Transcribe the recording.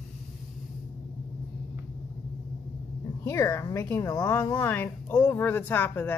And here I'm making the long line over the top of that.